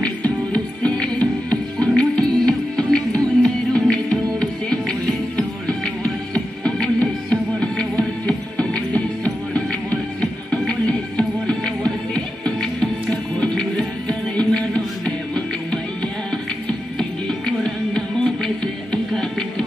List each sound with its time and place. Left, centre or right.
0.0 s music: centre
17.5 s music: centre